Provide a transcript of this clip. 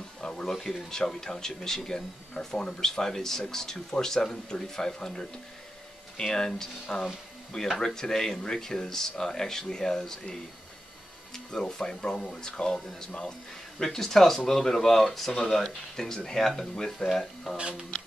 We're located in Shelby Township, Michigan. Our phone number is 586-247-3500. And we have Rick today, and Rick actually has a little fibroma, it's called, in his mouth. Rick, just tell us a little bit about some of the things that happened with that.